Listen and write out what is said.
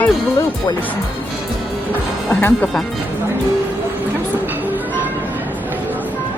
В Леополісі. Гран кафе. Крем-суп.